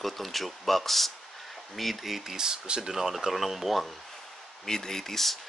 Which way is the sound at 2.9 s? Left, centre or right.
Centre.